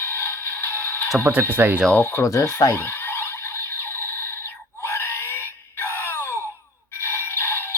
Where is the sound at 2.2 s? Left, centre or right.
Left.